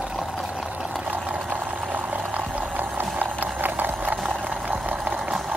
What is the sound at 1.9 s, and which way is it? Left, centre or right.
Boiling, right.